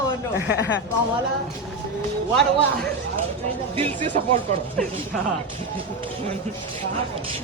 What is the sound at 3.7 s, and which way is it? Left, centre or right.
Speech, centre.